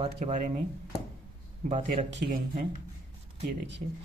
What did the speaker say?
के बारे में बातें रखी गई हैं। ये देखिए।